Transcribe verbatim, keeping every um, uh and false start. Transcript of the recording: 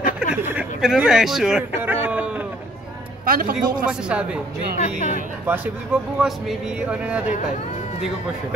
Pinressure. Pero Paano pag hindi ko po bukas na? Masasabi. Maybe, possibly po bukas, maybe on another time. Hindi ko po sure.